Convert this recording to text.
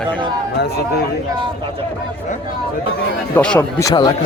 দর্শক, বিশাল।